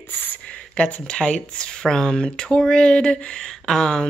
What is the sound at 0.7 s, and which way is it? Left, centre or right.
Speech, centre.